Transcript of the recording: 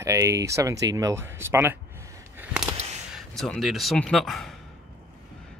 A 17mm spanner to undo the sump nut.